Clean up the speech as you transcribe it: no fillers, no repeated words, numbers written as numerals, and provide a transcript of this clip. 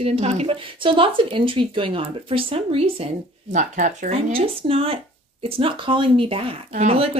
In talking about. So lots of intrigue going on, but for some reason, not capturing you? I'm just not, it's not calling me back. You know, like